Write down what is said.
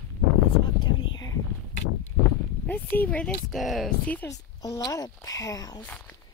Let's walk down here. Let's see where this goes. See, there's a lot of paths.